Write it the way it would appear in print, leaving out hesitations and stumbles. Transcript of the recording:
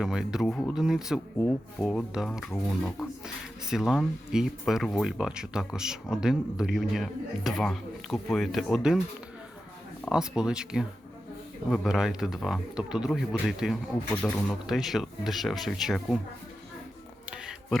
Отримай другу одиницю у подарунок. Сілан і Перволь бачу також 1 дорівнює 2. Купуєте один, а з полички вибираєте 2. Тобто другий буде йти у подарунок, те, що дешевше в чеку.